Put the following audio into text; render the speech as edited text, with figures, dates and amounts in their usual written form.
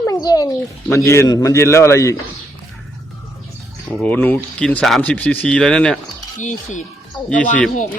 มันเย็น มันเย็น มันเย็นแล้วอะไรอีก โอ้โห หนูกิน 30 ซีซีเลยนะเนี่ย 20 20